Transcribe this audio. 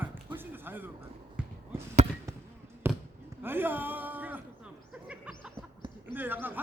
훨씬 더 자연스럽다. 아야. 근데 약간.